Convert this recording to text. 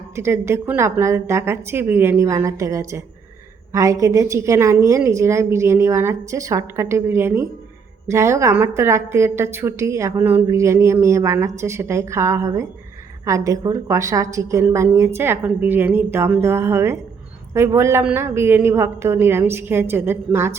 রাত্রিরে দেখুন আপনাদের দেখাচ্ছি বিরিয়ানি বানাতে গেছে। ভাইকে দিয়ে চিকেন আনিয়ে নিজেরাই বিরিয়ানি বানাচ্ছে, শর্টকাটে বিরিয়ানি। যাই হোক, আমার তো রাত্রির একটা ছুটি, এখন বিরিয়ানি মেয়ে বানাচ্ছে, সেটাই খাওয়া হবে। আর দেখুন কষা চিকেন বানিয়েছে, এখন বিরিয়ানির দম দেওয়া হবে। ওই বললাম না, বিরিয়ানি ভক্ত নিরামিষ খেয়েছে, ওদের মাছ।